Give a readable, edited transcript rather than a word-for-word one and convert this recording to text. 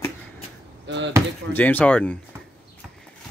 James Harden.